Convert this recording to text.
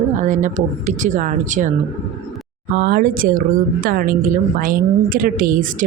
അതെന്നെ പൊട്ടിച്ച് കാണിച്ചു തന്നു. ആൾ ചെറുതാണെങ്കിലും ഭയങ്കര ടേസ്റ്റ്.